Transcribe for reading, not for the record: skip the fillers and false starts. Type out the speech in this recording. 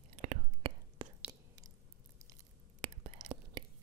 Lunghezza di capelli.